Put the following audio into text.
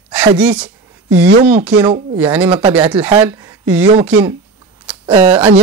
حديث يمكن يعني من طبيعة الحال يمكن أن.